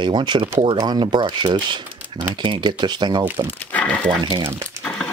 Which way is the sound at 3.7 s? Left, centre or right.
Centre.